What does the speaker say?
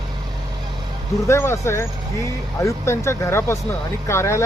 दुर्दैव असं आहे की आयुक्तांच्या घरापासनं आणि कार्यालय.